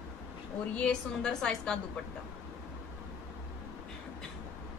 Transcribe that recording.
और ये सुंदर सा इसका दुपट्टा।